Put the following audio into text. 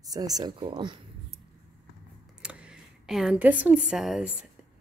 So, so cool. And this one says,